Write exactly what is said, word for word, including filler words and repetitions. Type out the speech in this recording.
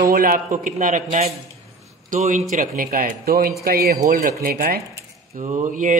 Whole आपको कितना रखना है, दो इंच रखने का है, दो इंच का ये होल रखने का है। तो ये।